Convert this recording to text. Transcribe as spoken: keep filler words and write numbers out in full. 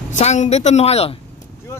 Sang đến Tân Hoa rồi. Chưa.